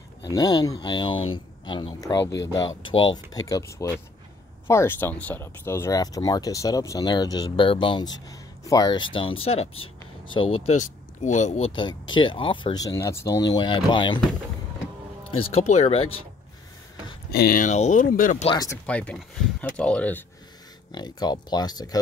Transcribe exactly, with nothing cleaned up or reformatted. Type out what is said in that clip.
And then I own, I don't know, probably about twelve pickups with Firestone setups. Those are aftermarket setups, and they're just bare bones Firestone setups. So what this, what, what the kit offers, and that's the only way I buy them, is a couple airbags and a little bit of plastic piping. That's all it is. Now you call it plastic.